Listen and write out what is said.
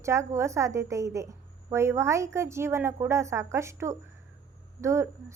ಹೆಚ್ಚಾಗುವ ಸಾಧ್ಯತೆ ಇದೆ. ವೈವಾಹಿಕ ಜೀವನ ಕೂಡ ಸಾಕಷ್ಟು.